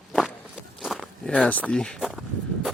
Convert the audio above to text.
Jest i